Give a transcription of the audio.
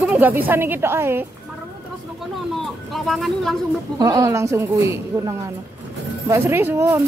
Iku munggah pisan iki tok ae. Marung terus nang kono ono lawangan langsung mlebu. Heeh, langsung kuwi iku nang anu. Mbak Sri suwun.